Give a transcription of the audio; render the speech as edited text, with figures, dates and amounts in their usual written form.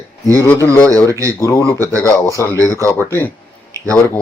ఈ రోజుల్లో ఎవరికి గురువులు పెద్దగా అవసరం లేదు కాబట్టి ఎవరికి.